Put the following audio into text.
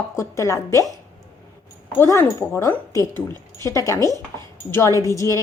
করতে লাগবে প্রধান উপকরণ তেঁতুল, সেটাকে আমি জলে ভিজিয়ে।